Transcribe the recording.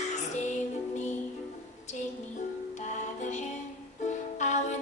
Stay with me, take me by the hand. I would.